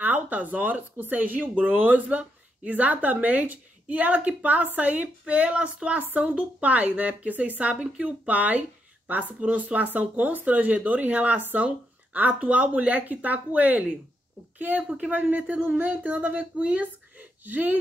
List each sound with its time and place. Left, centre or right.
0.0 s a woman's voice: right